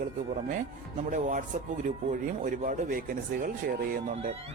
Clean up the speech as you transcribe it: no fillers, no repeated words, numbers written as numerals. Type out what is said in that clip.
പുറമെ നമ്മുടെ WhatsApp group വഴിയും ഒരുപാട് വേക്കൻസികൾ ഷെയർ ചെയ്യുന്നുണ്ട്.